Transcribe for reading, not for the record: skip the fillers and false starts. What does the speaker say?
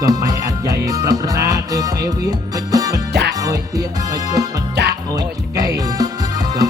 ក៏ម៉ែអត់យាយប្រាប់ណាទៅម៉ែវាមិនគិតមិនចាក់អុយទៀតមិនគិតមិនចាក់អុយចកេក៏។